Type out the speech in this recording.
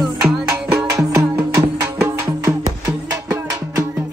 నాది.